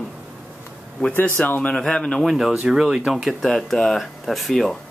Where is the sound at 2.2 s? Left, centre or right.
Centre.